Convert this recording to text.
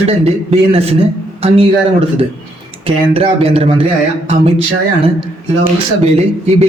President BNSന് അംഗീകാരം കൊടുത്തത്. കേന്ദ്ര ആഭ്യന്തരമന്ത്രിയായ അമിത് ഷായാണ് ലോക്സഭയിൽ ഈ